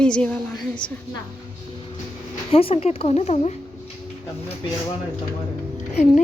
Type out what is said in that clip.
જેવા લાગે છે. ના. હે સંકેત, કોને તમે? તમને પહેરવાના તમારે. એમને.